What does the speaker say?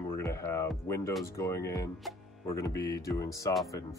We're gonna have windows going in. We're gonna be doing soffit and